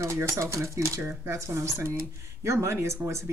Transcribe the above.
Yourself in the future. That's what I'm saying. Your money is going to be